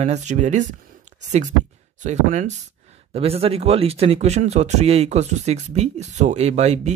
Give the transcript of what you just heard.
Minus 3b, that is 6b. So exponents, the bases are equal, it's an equation. So 3a equals to 6b. So a by b.